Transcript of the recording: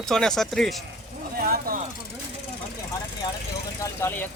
136. હવે આ તો 37, 38, 39, 40.